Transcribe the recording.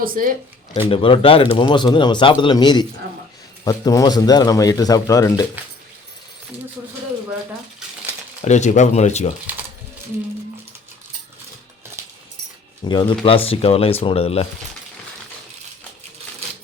ரெண்டு பரோட்டா, ரெண்டு மோமோஸ் வந்து நம்ம சாப்பிட்டதுல மீதி. 10 மோமோஸ் இருந்தால் நம்ம 8 சாப்பிட்டோம், 2. சுட சுட ஒரு பரோட்டா. அப்படியே வச்சுக்கோ, பேப்பர் மேலே வச்சுக்கோ. இங்கே வந்து பிளாஸ்டிக் கவர்லாம் யூஸ் பண்ண கூடாதுல்ல.